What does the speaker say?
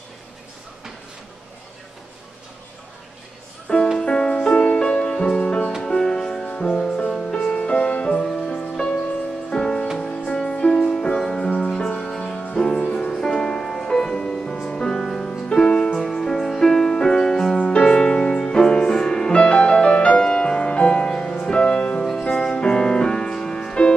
(no speech)